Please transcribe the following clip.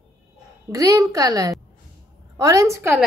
Green color, orange color.